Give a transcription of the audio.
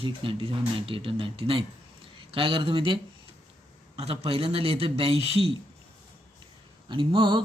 96, 97, 98 आणि 99. काय करायचं माहिती आहे? आता पहिल्यांदा लिहायचं 82 आणि मग.